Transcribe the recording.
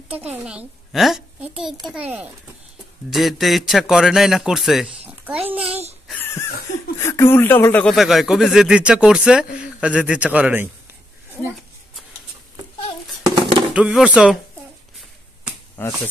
নাই। হ্যাঁ, যেতে ইচ্ছা করে নাই না করছে? কি উল্টা পাল্টা কথা কয়, কবি যেতে ইচ্ছা করছে আর যেতে ইচ্ছা করে নাই। টুপি পরছো? আচ্ছা।